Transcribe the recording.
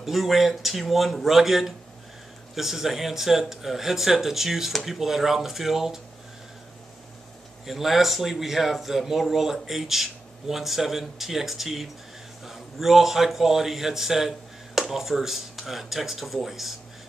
BlueAnt T1 Rugged. This is a headset that's used for people that are out in the field. And lastly, we have the Motorola H17 TXT, real high quality headset, offers text to voice.